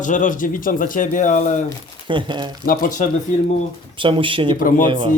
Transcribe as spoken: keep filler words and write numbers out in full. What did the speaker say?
Że rozdziewiczam za ciebie, ale na potrzeby filmu Przemuś się nie i promocji.